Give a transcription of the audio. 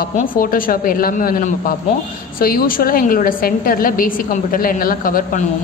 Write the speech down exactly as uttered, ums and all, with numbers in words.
பார்ப்போம். ஃபோட்டோஷாப் எல்லாமே வந்து நம்ம பார்ப்போம். ஸோ யூஸ்வலாக எங்களோட சென்டரில் பேசிக் கம்ப்யூட்டரில் என்னெல்லாம் கவர் பண்ணுவோம்.